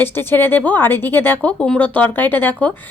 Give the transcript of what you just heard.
রেস্টে ছেড়ে দেবো। আর এদিকে দেখো কুমড়োর তরকারিটা দেখো।